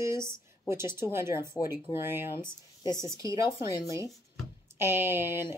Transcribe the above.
Which is 240 grams. This is keto friendly. And